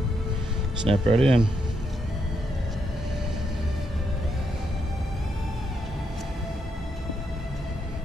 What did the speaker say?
Snap right in.